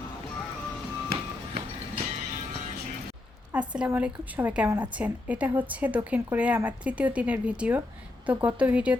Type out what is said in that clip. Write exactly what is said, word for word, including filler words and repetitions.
আসসালামু আলাইকুম, সবাই কেমন আছেন? এটা হচ্ছে দক্ষিণ কোরিয়া আমার তৃতীয় দিনের ভিডিও। তো গত ভিডিও।